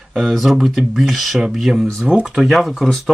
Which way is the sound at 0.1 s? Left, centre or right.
Centre.